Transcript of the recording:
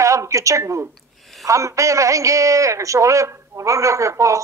Em kiçik bûn. Hemê me hingê şoxlê rindekê 15.